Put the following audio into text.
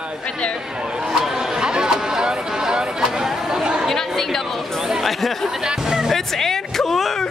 Right there. You're not seeing double. It's Ann Cluse!